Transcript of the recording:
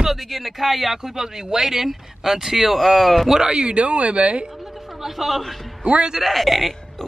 Supposed to be getting the car, you all, because we supposed to be waiting until, what are you doing, babe? I'm looking for my phone. Where is it at?